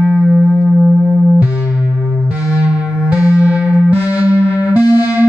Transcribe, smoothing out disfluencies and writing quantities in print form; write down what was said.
(no speech)